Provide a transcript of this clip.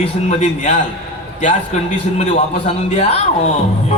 मध्ये न्याल त्याच कंडिशन मध्ये वापस आणून द्या हो.